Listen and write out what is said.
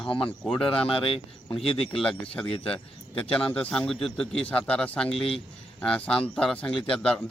हवामान कोरडं राहणार आहे, म्हणून हे देखील लक्षात घ्यायचं. त्याच्यानंतर सांगू इच्छितो की सातारा सांगली त्या.